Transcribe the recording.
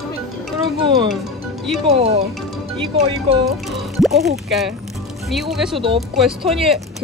여러분, 이거 고혹해. 미국에서도 없고 에스토니아.